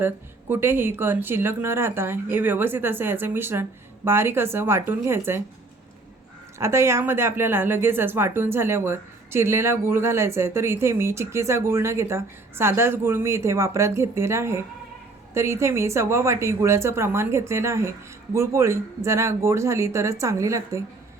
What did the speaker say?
कुठेही कण शिल्लक न राहता हे व्यवस्थित असं याचं मिश्रण बारीक असं वाटून घ्यायचं आहे. आता यामध्ये आपल्याला लगेचच वाटून झाल्यावर चिरलेला गूळ घालायचा आहे. तर इथे मी चिक्कीचा गूळ न घेता साधाच गूळ मी इथे वापरात घेतलेला आहे. तर इथे मी 1.25 वाटी गुळाचं प्रमाण घेतलेलं आहे. गुळपोळी जरा गोड झाली तरच चांगली लागते.